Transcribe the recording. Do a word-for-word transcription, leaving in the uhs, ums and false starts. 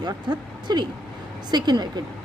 অর্থাৎ three, second bracket.